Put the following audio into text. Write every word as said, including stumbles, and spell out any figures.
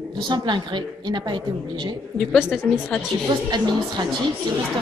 De son plein gré, il n'a pas été obligé. Du poste administratif. Du poste administratif, il restera.